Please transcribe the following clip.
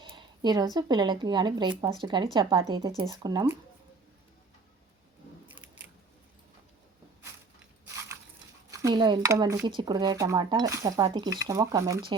ఈరోజు పిల్లలకి కానీ బ్రేక్ఫాస్ట్ కానీ చపాతీ అయితే చేసుకున్నాం. మీలో ఎంతమందికి చిక్కుడుకాయ టమాటా చపాతీకి ఇష్టమో కమెంట్ చేయండి.